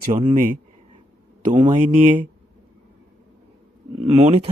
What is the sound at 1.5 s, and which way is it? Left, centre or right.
Speech, centre.